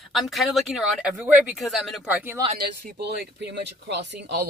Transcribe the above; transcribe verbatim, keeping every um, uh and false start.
I'm kind of looking around everywhere because I'm in a parking lot and there's people like pretty much crossing all